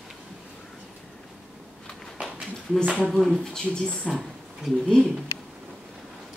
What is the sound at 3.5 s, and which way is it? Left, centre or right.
Speech, centre.